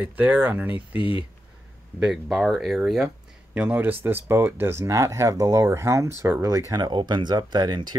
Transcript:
Right there underneath the big bar area. You'll notice this boat does not have the lower helm, so it really kind of opens up that interior.